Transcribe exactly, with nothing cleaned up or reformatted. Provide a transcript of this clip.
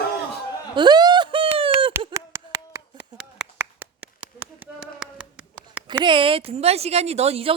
그래, 등반 시간이 넌 이 정도.